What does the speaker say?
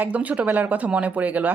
একদম ছোটবেলার কথা মনে পড়ে গেল।